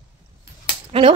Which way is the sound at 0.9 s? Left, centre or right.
Right.